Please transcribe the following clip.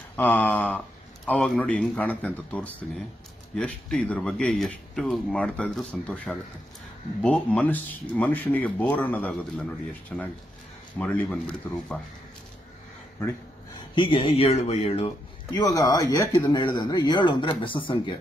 ಅವಾಗ ನೋಡಿ ಹೆಂಗ್ ಕಾಣುತ್ತೆ ಅಂತ ತೋರಿಸ್ತೀನಿ. ಎಷ್ಟು ಇದ್ರ ಬಗ್ಗೆ ಎಷ್ಟು ಮಾಡ್ತಾ ಇದ್ರು ಸಂತೋಷ ಆಗುತ್ತೆ. ಮನುಷ್ಯನಿಗೆ ಬೋರ್ ಅನ್ನೋದಾಗೋದಿಲ್ಲ. ನೋಡಿ ಎಷ್ಟು ಚೆನ್ನಾಗಿ ಮರಳಿ ಬಂದ್ಬಿಡ್ತು ರೂಪ ನೋಡಿ. ಹೀಗೆ 7 by 7. ಇವಾಗ ಯಾಕೆ ಇದನ್ನ ಹೇಳಿದೆ ಅಂದ್ರೆ, 7 ಅಂದ್ರೆ ಬೆಸ ಸಂಖ್ಯೆ.